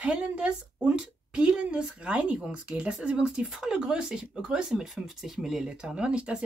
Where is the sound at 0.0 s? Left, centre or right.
Right.